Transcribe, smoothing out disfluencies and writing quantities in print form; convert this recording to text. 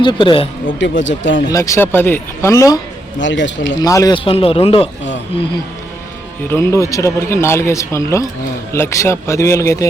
చెప్పారే? 1.10 చెప్తాను. 1,10,000. పనులు? 4 పళ్ళు. 4 పనులు రెండు. ఈ రెండు వచ్చేటప్పటికి 4 పనులు, 1,10,000కి అయితే.